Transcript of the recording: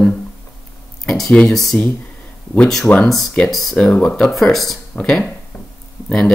And here you see which ones get worked out first, okay? And